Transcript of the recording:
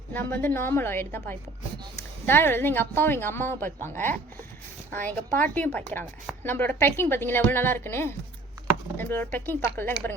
நம்ம வந்து normal oil தான் பாய்ப்போம். டாய் ஆயில் வந்து எங்கள் அப்பாவும் எங்கள் அம்மாவும் பாய்ப்பாங்க, எங்கள் பாட்டியும் பாய்க்கிறாங்க. நம்மளோட பேக்கிங் பார்த்தீங்களா எவ்வளோ நல்லா இருக்குன்னு. நம்மளோட பேக்கிங் பார்க்கல, இங்க பாருங்க.